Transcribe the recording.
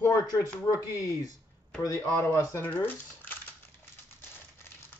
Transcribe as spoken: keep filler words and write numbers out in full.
Portraits Rookies for the Ottawa Senators.